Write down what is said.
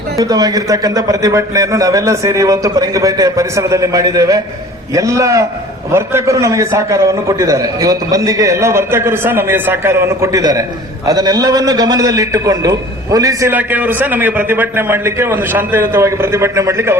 ಶಾಂತಿಯುತವಾಗಿರ್ತಕ್ಕಂಥ ಪ್ರತಿಭಟನೆಯನ್ನು ನಾವೆಲ್ಲ ಸೇರಿ ಇವತ್ತು ಫರಂಗಿಪೇಟೆ ಪರಿಸರದಲ್ಲಿ ಮಾಡಿದ್ದೇವೆ. ಎಲ್ಲ ವರ್ತಕರು ನಮಗೆ ಸಹಕಾರವನ್ನು ಕೊಟ್ಟಿದ್ದಾರೆ. ಇವತ್ತು ಬಂದಿಗೆ ಎಲ್ಲ ವರ್ತಕರು ಸಹ ನಮಗೆ ಸಹಕಾರವನ್ನು ಕೊಟ್ಟಿದ್ದಾರೆ. ಅದನ್ನೆಲ್ಲವನ್ನು ಗಮನದಲ್ಲಿಟ್ಟುಕೊಂಡು ಪೊಲೀಸ್ ಇಲಾಖೆಯವರು ಸಹ ನಮಗೆ ಪ್ರತಿಭಟನೆ ಮಾಡಲಿಕ್ಕೆ, ಒಂದು ಶಾಂತಿಯುತವಾಗಿ ಪ್ರತಿಭಟನೆ ಮಾಡಲಿಕ್ಕೆ.